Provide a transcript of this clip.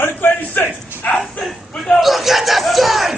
Article 86. Absent without. Look at the sun!